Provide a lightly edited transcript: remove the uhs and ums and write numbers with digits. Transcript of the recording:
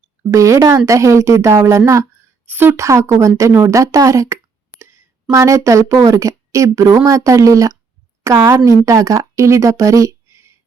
ಬೇಡ ಅಂತ ಹೇಳ್ತಿದ್ದ ಅವಳನ್ನ ಸುಟ್ಟು ಹಾಕುವಂತೆ ನೋಡ್ದ ತಾರಕ್. ಮನೆ ತಲುಪೋವರ್ಗೆ ಇಬ್ರೂ ಮಾತಾಡ್ಲಿಲ್ಲ. ಕಾರ್ ನಿಂತಾಗ ಇಳಿದ ಪರಿ.